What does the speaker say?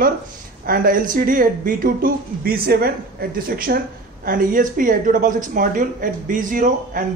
And LCD at B2 to B7 at this section, and ESP8266 module at B0 and